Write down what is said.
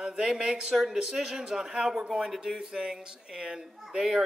They make certain decisions on how we're going to do things, and they are